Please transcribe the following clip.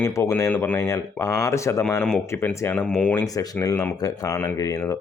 പോകുന്നതെന്ന് പറഞ്ഞു കഴിഞ്ഞാൽ 6% ഓക്യുപ്പൻസിയാണ് മോർണിംഗ് സെക്ഷനിൽ നമുക്ക് കാണാൻ കഴിയുന്നത്.